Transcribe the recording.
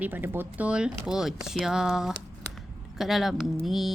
Daripada botol pecah. Dekat dalam ni.